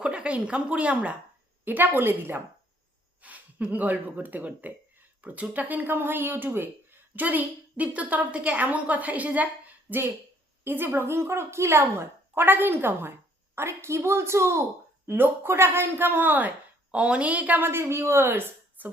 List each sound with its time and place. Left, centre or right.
0.0 s a woman's voice: centre; by 2.4 s right
3.2 s speech: right
15.0 s speech: right
16.9 s speech: centre; by 18.9 s right